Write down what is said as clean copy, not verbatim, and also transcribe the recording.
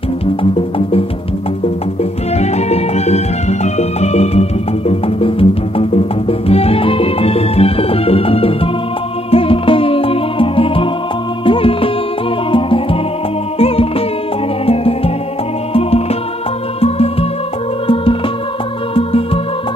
(no speech)